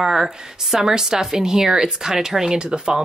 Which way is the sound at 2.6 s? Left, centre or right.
Right.